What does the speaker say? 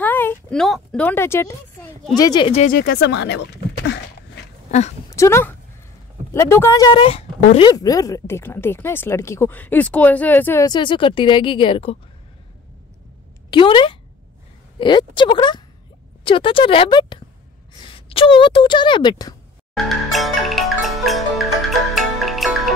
Hi, no don't touch it. जे जे जे जे का सामान है वो। सुनो लड्डू कहाँ जा रहे हैं? अरे रे रे, देखना देखना इस लड़की को, इसको ऐसे ऐसे ऐसे ऐसे करती रहेगी गैर को। क्यों रे? ए चिपकड़ा छोटा सा रैबिट, छोटू सा रैबिट।